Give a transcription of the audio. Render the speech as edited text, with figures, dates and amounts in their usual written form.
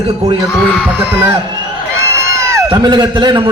இருக்கக்கூடிய கோயில் பக்கத்துல தமிழகத்திலே நம்ம.